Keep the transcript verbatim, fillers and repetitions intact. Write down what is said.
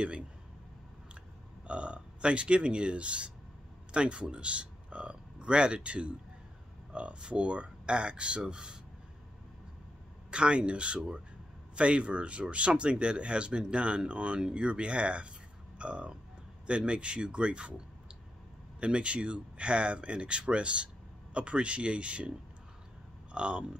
Uh, Thanksgiving is thankfulness, uh, gratitude uh, for acts of kindness or favors or something that has been done on your behalf uh, that makes you grateful, that makes you have and express appreciation. Um,